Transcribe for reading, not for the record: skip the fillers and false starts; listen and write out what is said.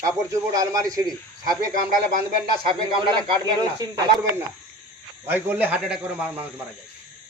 কাপড় চোপড়, আলমারি, সিঁড়ি। সাপে কামড়ালে বাঁধবেন না, সাপে কামড়ালে কাটবেন না, করবেন না। ভয় করলে হার্ট অ্যাটাক করে মানুষ মারা যায়।